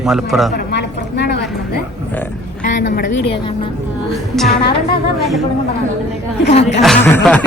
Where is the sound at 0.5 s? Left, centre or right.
Left.